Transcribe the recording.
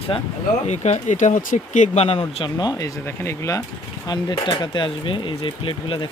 আচ্ছা, এটা হচ্ছে কেক বানানোর জন্য। এই যে দেখেন, এগুলা 100 টাকাতে আসবে। এই যে প্লেটগুলো।